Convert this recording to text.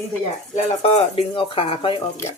ทิ้งขยะแล้วเราก็ดึงเอาขาเขาออกจาก